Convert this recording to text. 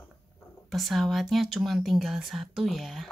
Pesawatnya cuma tinggal satu ya.